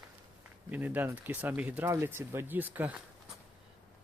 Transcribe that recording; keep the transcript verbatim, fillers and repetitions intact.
Він йде на такій самій гідравліці, два диска.